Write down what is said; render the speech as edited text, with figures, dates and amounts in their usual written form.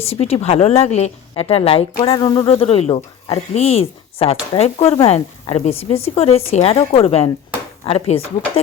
রেসিপিটি ভালো লাগলে একটা লাইক করার অনুরোধ রইল, আর প্লিজ সাবস্ক্রাইব করবেন, আর বেশি বেশি করে শেয়ারও করবেন। আর ফেসবুক থেকে।